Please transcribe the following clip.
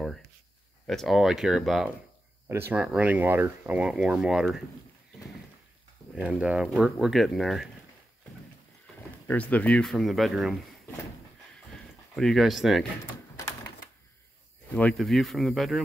That's all I care about. I just want running water. I want warm water. And we're getting there. Here's the view from the bedroom. What do you guys think? You like the view from the bedroom?